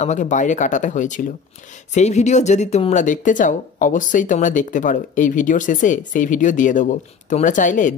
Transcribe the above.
আমাকে বাইরে কাটাতে হয়েছিল। সেই ভিডিও যদি তোমরা দেখতে চাও অবশ্যই তোমরা দেখতে পারো, এই ভিডিওর শেষে সেই ভিডিও দিয়ে দেবো, তোমরা চাইলে।